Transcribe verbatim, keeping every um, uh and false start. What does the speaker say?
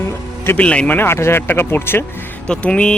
Triple nine, মানে আঠাশ হাজার টাকা পড়ছে। তো তুমি।